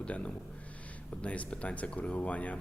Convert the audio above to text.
Денному. Одне із питань – це коригування.